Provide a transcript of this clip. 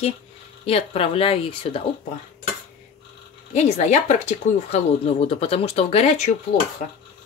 И отправляю их сюда. Опа. Я не знаю, я практикую в холодную воду, потому что в горячую плохо.